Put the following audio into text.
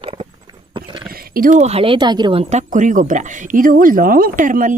ಇದು ಹಳೇದಾಗಿರುವಂಥ ಕುರಿ ಗೊಬ್ಬರ. ಇದು ಲಾಂಗ್ ಟರ್ಮಲ್ಲಿ.